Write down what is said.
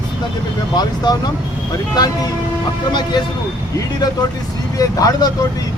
అని చెప్పి మేము భావిస్తా ఉన్నాం. మరి ఇట్లాంటి అక్రమ కేసులు ఈడీలతోటి, సిబిఐ దాడులతోటి.